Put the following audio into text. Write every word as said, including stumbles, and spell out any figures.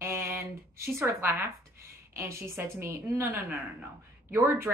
And she sort of laughed and she said to me, no, no, no, no, no. Your